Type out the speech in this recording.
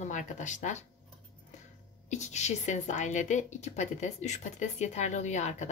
Arkadaşlar. 2 kişiyseniz ailede 2 patates, 3 patates yeterli oluyor arkadaşlar.